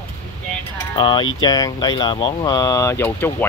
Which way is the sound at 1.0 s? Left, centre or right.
Centre.